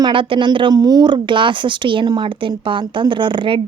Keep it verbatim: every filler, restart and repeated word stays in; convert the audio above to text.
ಮಾಡತ್ತೇನಂದ್ರೆ ಮೂರು ಗ್ಲಾಸಷ್ಟು ಏನು ಮಾಡ್ತೇನಪ್ಪ ಅಂತಂದ್ರೆ ರೆಡ್.